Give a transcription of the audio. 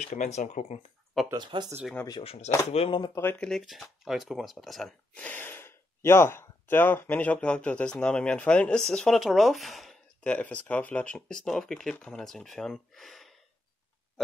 Gemeinsam gucken, ob das passt. Deswegen habe ich auch schon das erste Volume noch mit bereitgelegt. Aber jetzt gucken wir uns mal das an. Ja, der männliche Hauptcharakter, dessen Name mir entfallen ist, ist vorne drauf. Der FSK-Flatschen ist nur aufgeklebt, kann man also entfernen.